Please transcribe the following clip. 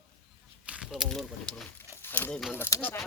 இன்னொரு பாட்டி போடுங்க. சந்தேகம்.